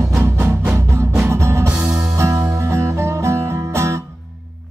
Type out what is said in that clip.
(no speech)